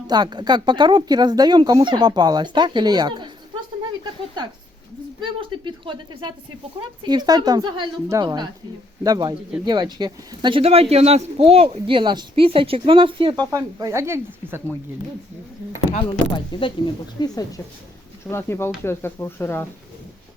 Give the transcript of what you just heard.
Так, как по коробке раздаем, кому что попалось, так или як? Просто навіть так, от так. Ви можете підходити, взяти собі по коробці і зробимо І встать там. Загальну Давай. Фотографію. Давайте, девочки. Значит, давайте у нас по... Где наш списочек? Ну, у нас все по фамилии. А где список мой дели? А ну, давайте, дайте мне тут списочек, чтобы у нас не получилось, как в прошлый раз.